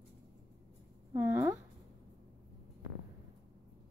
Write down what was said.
Huh?